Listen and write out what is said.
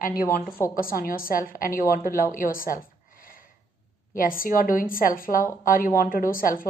and you want to focus on yourself and you want to love yourself. Yes, you are doing self-love or you want to do self-love.